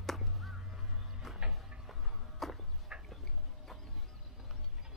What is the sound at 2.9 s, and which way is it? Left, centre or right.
Fowl, right.